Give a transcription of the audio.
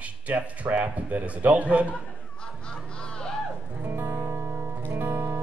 Death trap that is adulthood.